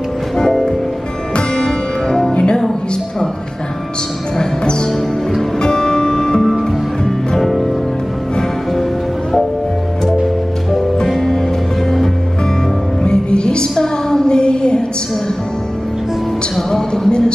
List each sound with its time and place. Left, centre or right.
1.3 s music: left
5.6 s music: left
7.3 s music: centre
11.1 s music: centre
13.0 s music: left
13.7 s a sound: left
16.7 s music: left